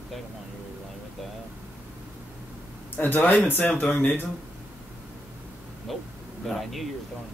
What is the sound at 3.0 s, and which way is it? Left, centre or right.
Speech, left.